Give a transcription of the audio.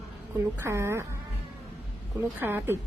คุณลูกค้าติด